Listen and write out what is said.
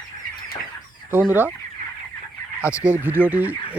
তো বন্ধুরা, আজকের ভিডিওটি।